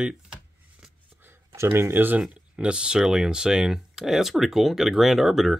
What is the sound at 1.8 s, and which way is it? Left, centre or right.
Speech, right.